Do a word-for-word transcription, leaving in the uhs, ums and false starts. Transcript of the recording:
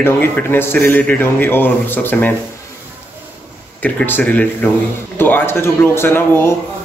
होंगी, फिटनेस से रिलेटेड होंगी और सबसे मेन क्रिकेट से रिलेटेड होंगी। तो आज का जो ब्लॉग्स है ना वो।